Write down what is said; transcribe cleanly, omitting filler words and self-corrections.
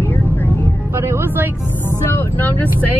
But it was like so, no, I'm just saying.